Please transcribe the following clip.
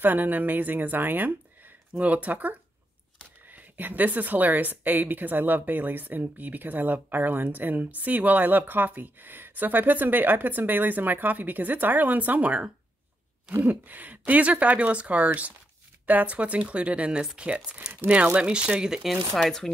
Fun and amazing as I am. Little Tucker. And this is hilarious. A, because I love Baileys, and B, because I love Ireland, and C, well, I love coffee. So if I put some Baileys in my coffee, because it's Ireland somewhere. These are fabulous cards. That's what's included in this kit. Now, let me show you the insides when